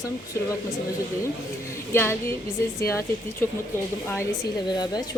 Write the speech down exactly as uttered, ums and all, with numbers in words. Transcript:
Kusura bakmasın, özür dilerim. Geldi, bize ziyaret etti. Çok mutlu oldum ailesiyle beraber. Çok